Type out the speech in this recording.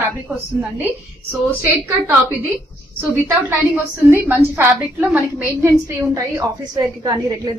Fabric వస్తుందండి. So straight cut top ఇది. So without lining వస్తుంది. మంచి ఫ్యాబ్రిక్ లో మనకి మెయింటెనెన్స్ ఫ్రీ ఉంటాయి. ఆఫీస్ వేర్ కి కానీ రెగ్యులర్.